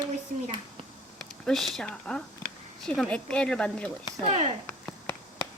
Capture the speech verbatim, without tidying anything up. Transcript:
있습니다. 으쌰. 지금 액괴를 만들고 있어요. 헐.